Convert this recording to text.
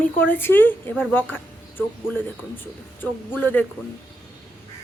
করেছি, এবার বকা। চোখগুলো দেখুন, শুধু চোখগুলো দেখুন।